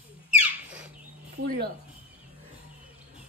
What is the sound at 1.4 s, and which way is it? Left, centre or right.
Speech, right.